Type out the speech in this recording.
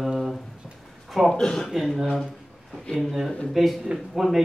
crop in one.